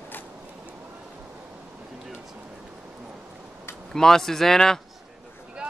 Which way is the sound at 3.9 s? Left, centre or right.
Centre.